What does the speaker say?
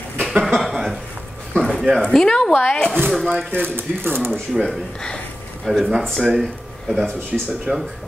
God. Yeah. You know what? If you were my kid, if you threw another shoe at me, I did not say that that's what she said joke.